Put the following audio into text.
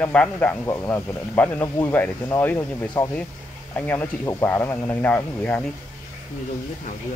Em bán dạng gọi là bán cho nó vui vậy để cho nó ấy thôi, nhưng về sau thấy anh em nó chịu hậu quả đó là ngày nào cũng gửi hàng đi. Mình dùng cái thảo dược.